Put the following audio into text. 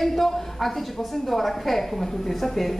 Anticipo sin d'ora che, come tutti sapete,